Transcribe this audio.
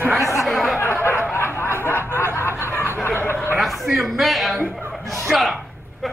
And I see a man, shut up.